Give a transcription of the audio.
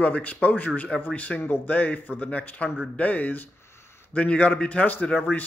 Have exposures every single day for the next 100 days, then you got to be tested every